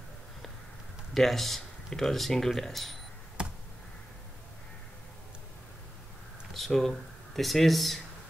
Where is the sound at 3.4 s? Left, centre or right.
Centre.